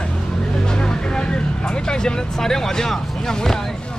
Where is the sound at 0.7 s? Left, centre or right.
Left.